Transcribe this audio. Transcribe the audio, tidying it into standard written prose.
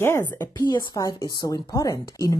Yes, a PS5 is so important. In